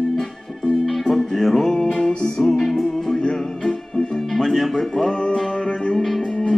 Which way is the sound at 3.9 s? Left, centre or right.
Left.